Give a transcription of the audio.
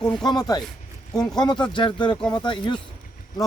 কোন ক্ষমতায়, কোন ক্ষমতার জের ধরে ক্ষমতা ইউজ?